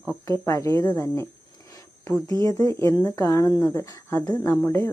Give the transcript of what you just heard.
ഒക്കെ പഴയത് തന്നെ. പുതിയത് എന്ന് കാണുന്നത് അത് നമ്മുടെ.